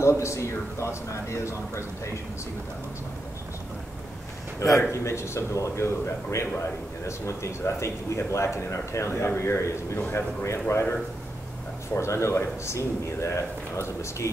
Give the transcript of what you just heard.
Love to see your thoughts and ideas on a presentation and see what that looks like. You know, Eric, you mentioned something a while ago about grant writing, and that's one thing that I think that we have lacking in our town in every area is we don't have a grant writer. As far as I know, I haven't seen any of that. When I was in Mesquite,